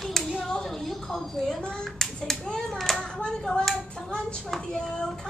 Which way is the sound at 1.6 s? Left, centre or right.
Centre.